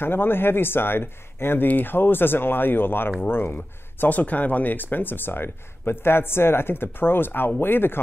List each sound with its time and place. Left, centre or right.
0.0 s speech: left
1.7 s speech: left
4.1 s speech: left